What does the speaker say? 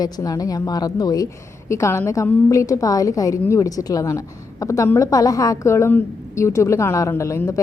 വെച്ചതാണ്, ഞാൻ മറന്നുപോയി. ഈ കാണുന്ന കംപ്ലീറ്റ് പാല് കരിഞ്ഞു പിടിച്ചിട്ടുള്ളതാണ്. അപ്പോൾ നമ്മൾ പല ഹാക്കുകളും യൂട്യൂബിൽ കാണാറുണ്ടല്ലോ. ഇന്നിപ്പോൾ.